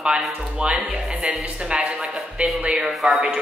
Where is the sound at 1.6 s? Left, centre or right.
Centre.